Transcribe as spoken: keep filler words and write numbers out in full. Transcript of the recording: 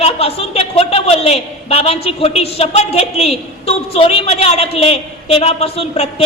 तेव्हापासून ते खोटं बोलले, बाबांची खोटी शपथ घेतली, तूप चोरीमध्ये अडकले, तेव्हापासून प्रत्येक.